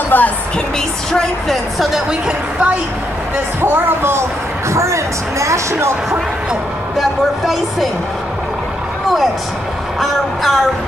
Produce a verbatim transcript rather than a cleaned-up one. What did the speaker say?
Of us can be strengthened so that we can fight this horrible current national crisis that we're facing. Do it. Our, our